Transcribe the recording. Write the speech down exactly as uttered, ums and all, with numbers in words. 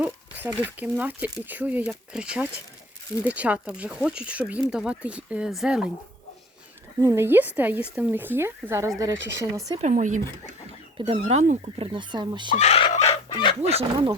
В себе в кімнаті і чую, як кричать індичата, вже хочуть, щоб їм давати е, зелень. Ну, не їсти, а їсти в них є. Зараз, до речі, ще насипемо їм. Підемо гранулку принесемо ще. Ой, Боже, на ногу.